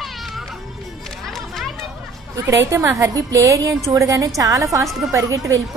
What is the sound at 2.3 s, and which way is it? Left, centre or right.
A woman's voice, right.